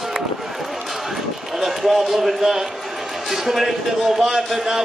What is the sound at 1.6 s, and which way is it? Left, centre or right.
A man's voice, centre.